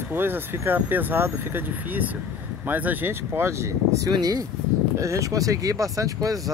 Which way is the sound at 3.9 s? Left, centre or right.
Right.